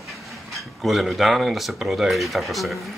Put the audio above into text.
Godinu dana i onda se prodaje i tako se.